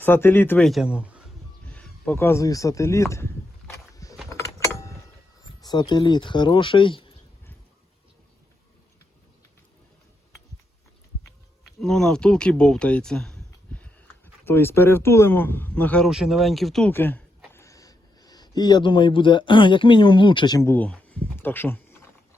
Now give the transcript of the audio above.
Сателіт витягнув. Показую сателіт. Сателіт хороший. Ну, на втулки бовтається. Тобто перевтулимо на хороші новенькі втулки. І я думаю, буде як мінімум лучше, ніж було. Так що.